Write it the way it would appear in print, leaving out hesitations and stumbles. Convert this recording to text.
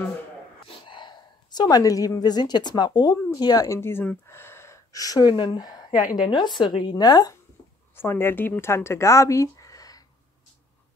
So, meine Lieben, wir sind jetzt mal oben hier in diesem schönen, ja, in der Nursery, ne? Von der lieben Tante Gabi.